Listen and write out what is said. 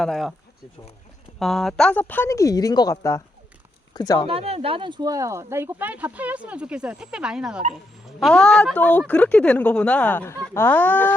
그렇죠. 아, 따서 파는 게 일인 것 같다. 그죠? 나는 좋아요. 나 이거 빨리 다 팔렸으면 좋겠어요. 택배 많이 나가게. 아, 또 그렇게 되는 거구나. 아.